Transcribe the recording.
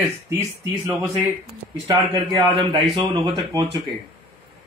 30 लोगों से स्टार्ट करके आज हम 250 लोगों तक पहुंच चुके हैं।